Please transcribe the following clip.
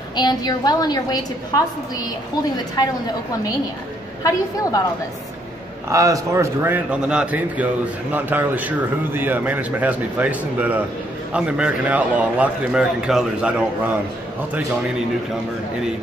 And you're well on your way to possibly holding the title into Oklamania. How do you feel about all this? As far as Durant on the 19th goes, I'm not entirely sure who the management has me facing, but I'm the American Outlaw, and like the American colors, I don't run. I'll take on any newcomer, any